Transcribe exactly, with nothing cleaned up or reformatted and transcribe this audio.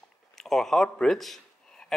or hard bridge.